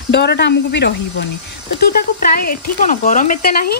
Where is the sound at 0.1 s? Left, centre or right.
Left.